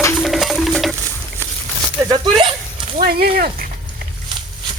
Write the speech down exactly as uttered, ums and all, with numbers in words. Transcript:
એ જતું રે. હું અહીંયા યાર.